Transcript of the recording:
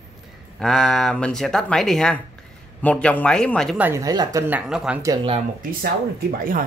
Mình sẽ tắt máy đi ha. Một dòng máy mà chúng ta nhìn thấy là cân nặng nó khoảng chừng là 1,6 kg đến 1,7 kg thôi.